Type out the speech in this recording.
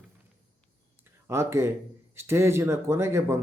ಆಕೆ ಸ್ಟೇಜಿನ ಕೊನೆಗೆ ಬಂದಳು.